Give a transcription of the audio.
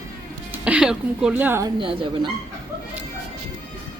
এরকম করলে আর নেওয়া যাবে না।